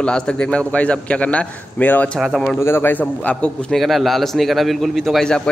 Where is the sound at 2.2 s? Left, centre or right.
Centre.